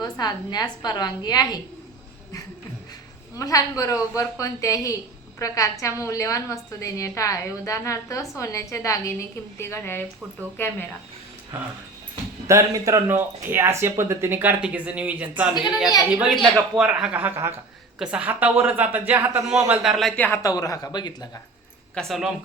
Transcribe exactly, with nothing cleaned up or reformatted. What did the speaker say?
साधण्यास परवानगी आहे. मुलांबरोबर कोणत्याही प्रकारच्या मौल्यवान वस्तू देणे टाळावे. उदाहरणार्थ सोन्याचे दागिने, किमती घड्याळे, फोटो, कॅमेरा. हा, तर मित्रांनो, हे अशा पद्धतीने कार्तिकेचं नियोजन चालू आहे. आता हे बघितलं का पोर? हाका हाका हाका, कसं हातावरच, आता ज्या हातात मोबाईल धरलाय त्या हातावर हाका. बघितलं का कसा लोंब?